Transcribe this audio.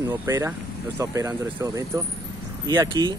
No opera, no está operando en este momento. Y aquí